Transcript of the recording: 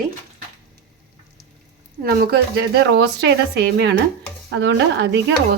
നമുക്ക് ഇത് റോസ്റ്റ് ചെയ്ത സേമിയാണ്, അതുകൊണ്ട് അധികം റോസ്റ്റ്.